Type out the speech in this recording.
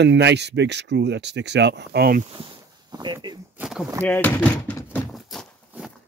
A nice big screw that sticks out. Compared to